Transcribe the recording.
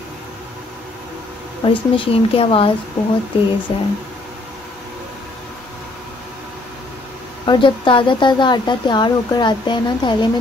और इस मशीन की आवाज़ बहुत तेज़ है। और जब ताज़ा ताज़ा आटा तैयार होकर आता है ना थैले में,